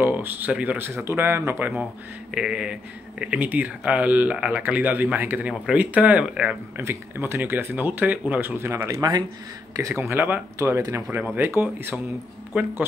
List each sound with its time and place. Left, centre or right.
0.0 s speech: right
2.3 s speech: centre
6.8 s speech: right
10.1 s speech: right